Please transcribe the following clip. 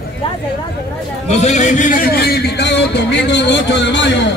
Gracias, gracias, gracias. No se les olvide que están invitados domingo 8 de mayo.